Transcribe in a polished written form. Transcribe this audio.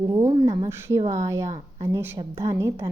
ఓం నమఃశివాయ అనే శబ్దాన్ని తన.